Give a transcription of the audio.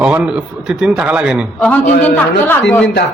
এখন 3 দিন থাকা লাগেনি? এখন 3 দিন থাকতে লাগবো। 3 দিন।